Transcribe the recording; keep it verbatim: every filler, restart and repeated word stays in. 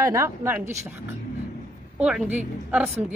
أنا ما عنديش الحق وعندي الرسم.